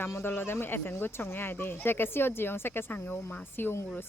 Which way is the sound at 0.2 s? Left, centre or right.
Left.